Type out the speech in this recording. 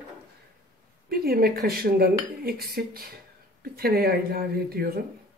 Bir yemek kaşığından eksik bir tereyağı ilave ediyorum.